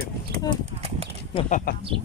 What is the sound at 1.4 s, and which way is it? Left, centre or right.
Speech, left.